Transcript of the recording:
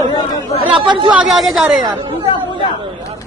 अरे अपन क्यों आगे आगे जा रहे हैं यार?